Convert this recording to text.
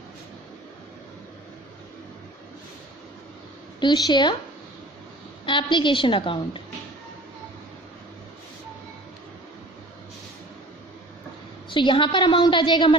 To share application account. So यहाँ पर amount आ जाएगा हमारा।